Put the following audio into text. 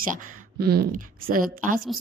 आजपासून.